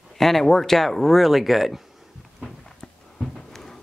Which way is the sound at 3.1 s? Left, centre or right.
Centre.